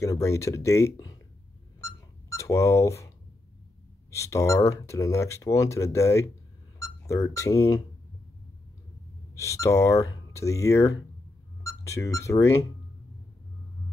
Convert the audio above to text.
Going to bring you to the date, 12, star to the next one, to the day, 13, star to the year, 2, 3.